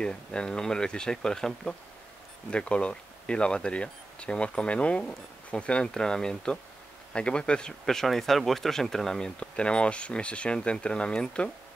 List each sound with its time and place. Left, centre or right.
0.0 s speech: centre
7.8 s speech: centre
9.4 s speech: centre